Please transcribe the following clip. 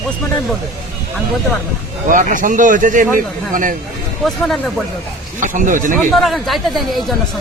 Post-mortem বলবে, আমি বলতে পারবো না। ও, আপনার সন্দেহ হয়েছে যে এমনি মানে পোস্টমর্টমে বলবে ওটা। সন্দেহ হয়েছে নাকি? সন্দেহ রাখেন, যাইতে দেয়নি এই জন্য।